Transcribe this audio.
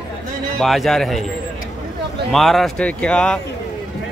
बाजार है महाराष्ट्र का।